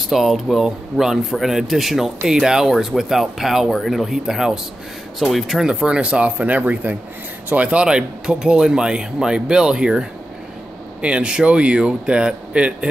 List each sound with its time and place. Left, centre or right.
0.1 s speech: centre
5.7 s speech: centre
7.8 s speech: centre